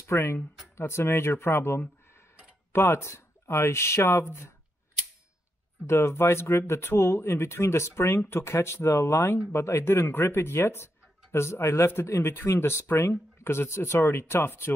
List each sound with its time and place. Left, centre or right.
0.1 s speech: left
5.9 s speech: left
12.2 s speech: left